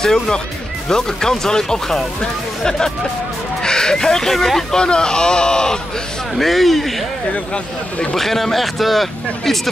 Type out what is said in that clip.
Zei ook nog, welke kant zal ik opgaan? Hij ging met die pannen. Oh, nee. Ik begin hem echt iets te